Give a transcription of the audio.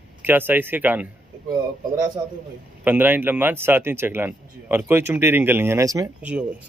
क्या साइज़ के कान है? 15 7 है भाई। 15 इंच लंबा, 7 इंच चकलान। और कोई चुमटी रिंकल नहीं है ना इसमें? जी भाई।